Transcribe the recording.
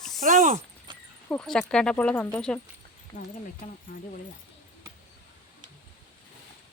കൊള്ളാമോ? ചക്ക കണ്ടപ്പോഴുള്ള സന്തോഷം. മധുരം വെക്കണം, അടിപൊളിയാ.